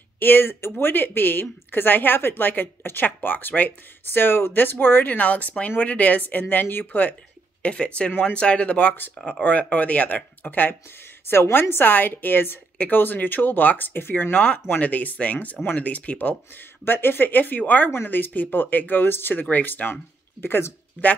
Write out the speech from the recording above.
Would it be, because I have it like a checkbox, right? So this word, and I'll explain what it is, and then you put if it's in one side of the box or the other, okay? So one side is, it goes in your toolbox if you're not one of these things, one of these people. But if you are one of these people, it goes to the gravestone because